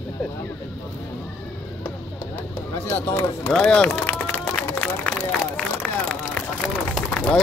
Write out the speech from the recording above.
Gracias a todos. Gracias. Suerte a todos. Gracias.